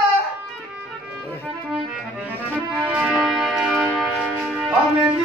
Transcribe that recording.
हमें।